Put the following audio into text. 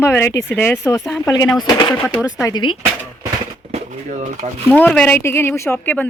ತುಂಬ ವೆರೈಟೀಸ್ ಇದೆ. ಸೊ ಸ್ಯಾಂಪಲ್ಗೆ ನಾವು ಸ್ವಲ್ಪ ಸ್ವಲ್ಪ ತೋರಿಸ್ತಾ ಇದ್ದೀವಿ. ವಿಡಿಯೋದಲ್ಲಿ ಸಾಕು. ಮೋರ್ ವೆರೈಟಿಗೆ ನೀವು ಶಾಪ್ಗೆ ಬಂದು.